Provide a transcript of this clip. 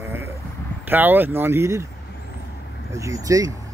Power, non-heated, as you can see.